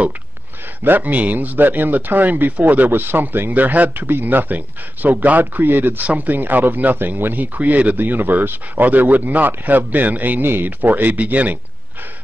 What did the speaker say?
That means that in the time before there was something, there had to be nothing. So God created something out of nothing when he created the universe, or there would not have been a need for a beginning.